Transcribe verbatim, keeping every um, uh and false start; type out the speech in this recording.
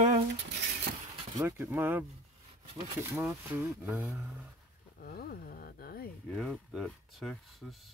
Look at my, look at my food now. Ah, nice. Yep, that Texas.